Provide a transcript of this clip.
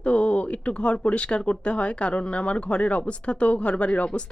তো একটু ঘর পরিষ্কার করতে হয়, কারণ আমার ঘরের অবস্থা তো ঘরবাড়ির অবস্থা।